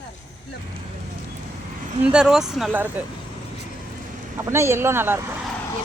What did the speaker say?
இந்த ரோஸ் நல்லா இருக்கு. அப்படின்னா எல்லோ நல்லா இருக்கு.